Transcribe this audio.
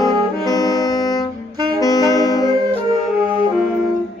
(no speech)